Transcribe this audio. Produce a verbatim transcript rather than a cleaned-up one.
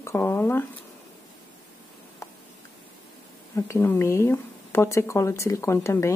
Cola aqui no meio, pode ser cola de silicone também.